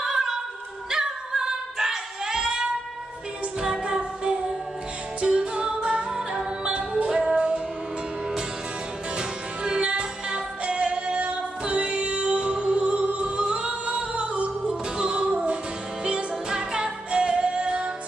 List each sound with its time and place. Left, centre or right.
0.0 s a sound: centre
0.8 s singing: centre
3.6 s music: centre
9.1 s music: right